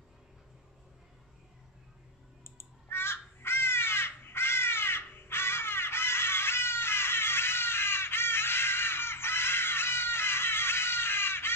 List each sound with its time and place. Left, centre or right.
2.4 s crow: left